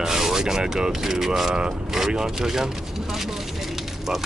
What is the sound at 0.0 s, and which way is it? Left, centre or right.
Speech, centre.